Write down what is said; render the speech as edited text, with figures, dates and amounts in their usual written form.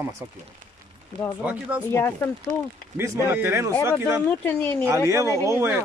Svaki dan. Dobro. Svaki dan smo tu. Ja sam tu. Mi smo na terenu svaki dan. Evo, do unuče nije mi rekao, ali evo, ovo je.